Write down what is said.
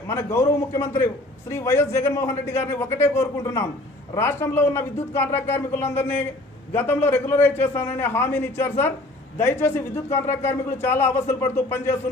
మన గౌరవ ముఖ్యమంత్రి శ్రీ వైఎస్ జగన్మోహన్ రెడ్డి గారిని ఒకటే కోరుకుంటున్నాం, రాష్ట్రంలో ఉన్న విద్యుత్ కాంట్రాక్ట్ కార్మికులందరినీ గతంలో రెగ్యులరైజ్ చేస్తానని హామీని ఇచ్చారు సార్. దయచేసి విద్యుత్ కాంట్రాక్ట్ కార్మికులు చాలా అవస్థలు పడుతూ పనిచేస్తున్నారు.